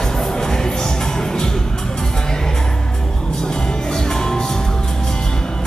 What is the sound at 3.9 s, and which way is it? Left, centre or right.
Music, centre.